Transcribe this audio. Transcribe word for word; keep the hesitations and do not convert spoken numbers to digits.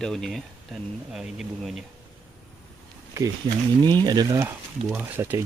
Daunnya ya, dan uh, ini bunganya. Okey, yang ini adalah buah sacha.